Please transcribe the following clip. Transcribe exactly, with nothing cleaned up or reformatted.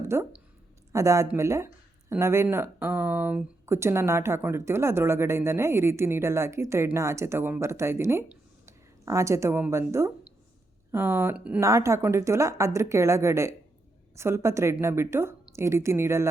ಅದಾದಮೇಲೆ ನಾವೇನು ಕುಚ್ಚನ್ನು ನಾಟ್ ಹಾಕ್ಕೊಂಡಿರ್ತೀವಲ್ಲ, ಅದರೊಳಗಡೆಯಿಂದನೇ ಈ ರೀತಿ ನೀಡಲ್ ಹಾಕಿ ಥ್ರೆಡ್ನ ಆಚೆ ತೊಗೊಂಬರ್ತಾ ಇದ್ದೀನಿ. ಆಚೆ ತೊಗೊಂಬಂದು ನಾಟ್ ಹಾಕ್ಕೊಂಡಿರ್ತೀವಲ್ಲ, ಅದ್ರ ಕೆಳಗಡೆ ಸ್ವಲ್ಪ ಥ್ರೆಡ್ನ ಬಿಟ್ಟು ಈ ರೀತಿ ನೀಡಲ್.